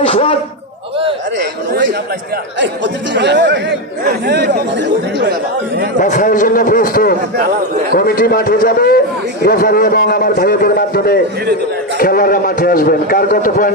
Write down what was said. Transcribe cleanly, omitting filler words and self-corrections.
সোহাগ। বাছাইয়ের জন্য প্রস্তুত। কমিটি মাঠে যাবে, রেফারি এবং আমার ভাইদের মাধ্যমে খেলোয়াড়রা মাঠে আসবেন। কার কত পয়েন্ট?